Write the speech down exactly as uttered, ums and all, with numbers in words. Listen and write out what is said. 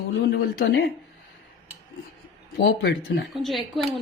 నువ్వులు నువ్వులతోనే పోపు పెడుతున్నాను. కొంచెం ఎక్కువ.